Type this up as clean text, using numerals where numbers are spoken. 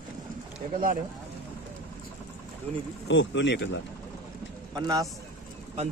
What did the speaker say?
एकच लाट आहे दोन्ही बी? हो, दोन्ही एकच लाट. 50.